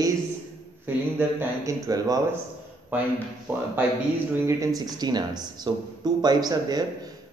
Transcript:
Is filling the tank in 12 hours, pipe B is doing it in 16 hours. So two pipes are there.